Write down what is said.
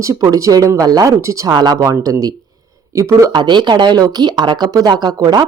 పొడి చేయడం వల్ల రుచి చాలా బాగుంటుంది. ఇప్పుడు అదే కడాయిలోకి అరకప్పు దాకా కూడా